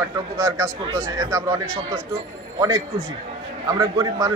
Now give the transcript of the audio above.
একটা উপকার কাজ করতেছে, এতে আমরা অনেক সন্তুষ্ট, অনেক খুশি। আমরা গরিব মানুষ।